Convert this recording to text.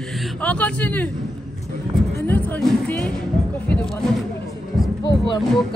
On continue. Un autre invité, Kofi de Brazza, vous connaissez tous. Pauvre Mboka.